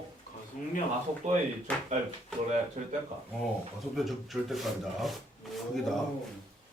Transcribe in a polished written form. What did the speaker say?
가속력. 가속도의 아니 뭐래, 절대값. 가속도의 절대값이다. 크기다.